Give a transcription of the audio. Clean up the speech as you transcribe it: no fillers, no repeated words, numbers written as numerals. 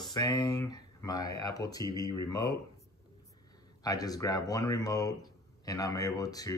Saying my AppleTV remote, I just grab one remote and I'm able to